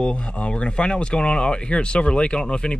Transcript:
We're gonna find out what's going on out here at Silver Lake. I don't know if anybody